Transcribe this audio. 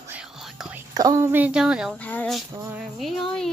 Old MacDonald had a farm.